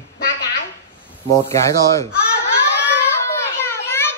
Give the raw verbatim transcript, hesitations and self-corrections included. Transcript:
Ba cái. Một cái thôi.